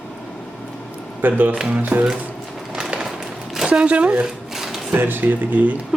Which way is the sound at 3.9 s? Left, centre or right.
Right.